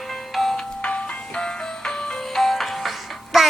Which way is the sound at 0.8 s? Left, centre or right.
Left.